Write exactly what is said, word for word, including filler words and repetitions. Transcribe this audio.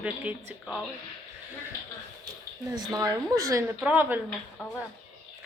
Який цікавий. Не знаю, може, і неправильно, але.